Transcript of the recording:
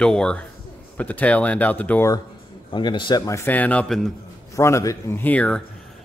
Door. Put the tail end out the door. I'm going to set my fan up in front of it in here.